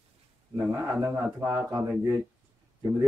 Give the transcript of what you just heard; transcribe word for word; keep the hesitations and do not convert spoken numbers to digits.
ហ្នឹងអាហ្នឹងអាត្មាក៏និយាយជំរាប។